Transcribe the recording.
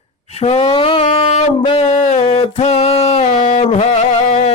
সব ব্যথা।